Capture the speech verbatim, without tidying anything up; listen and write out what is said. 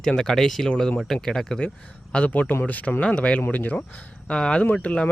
அந்த கடைசியில் உள்ளது மட்டும் கிடக்குது. அது போட்டு முடிச்சிட்டோம்னா அந்த வயல் முடிஞ்சிடும். அது மட்டும் இல்லாமல்.